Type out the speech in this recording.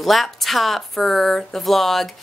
Laptop for the vlog.